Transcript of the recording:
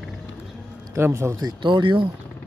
Tenemos auditorio.